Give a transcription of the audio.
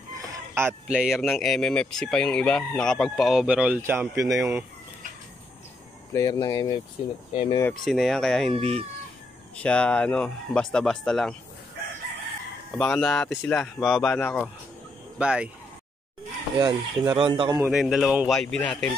At player ng MMFC pa yung iba. Nakapagpa-overall champion na yung player ng MMFC na yan. Kaya hindi siya basta-basta lang. Abangan na natin sila. Bababa na ako. Bye! Ayan, pinaronda ko muna yung dalawang YB natin.